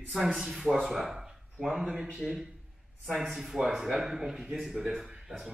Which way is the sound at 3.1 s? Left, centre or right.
Centre.